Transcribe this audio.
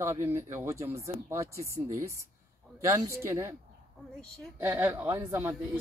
Abim hocamızın bahçesindeyiz. Gelmiş gene Onun eşi. Aynı zamanda.